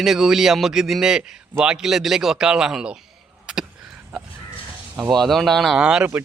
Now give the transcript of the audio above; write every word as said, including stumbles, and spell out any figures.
ഇതിന്റെ കൂലി നമുക്ക് ഇതിന്റെ ബാക്കിയുള്ള ഇതിലേക്ക് വെക്കാനുള്ളതാണല്ലോ. അപ്പോൾ അതുകൊണ്ടാണ് ആറ് പെട്ടി.